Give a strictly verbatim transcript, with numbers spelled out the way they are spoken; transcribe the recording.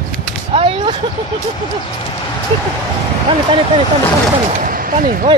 Ayo. Tani, tani, tani, tani, tani, tani. Tani, woi.